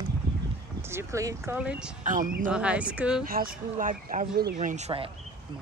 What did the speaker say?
Did you play in college? No. Or high school? High school, I really ran track.